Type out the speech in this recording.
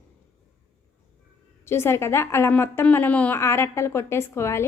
చూసారు కదా, అలా మొత్తం మనము 6 అట్టలు కొట్టేసుకోవాలి.